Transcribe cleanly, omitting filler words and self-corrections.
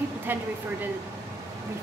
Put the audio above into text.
People tend to refer to